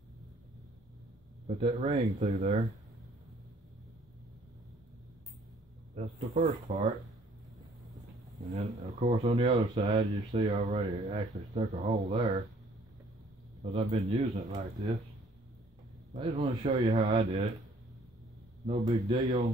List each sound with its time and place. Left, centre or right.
1.6 s speech: centre
5.9 s speech: right
9.0 s speech: centre
13.7 s speech: right
16.1 s speech: right
18.7 s speech: centre